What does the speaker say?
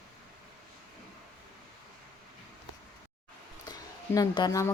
नंतर ना मग.